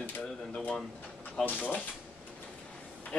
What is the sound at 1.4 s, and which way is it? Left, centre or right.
Speech, left.